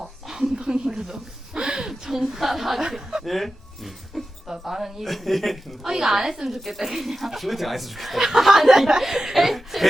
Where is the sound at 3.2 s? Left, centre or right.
Centre.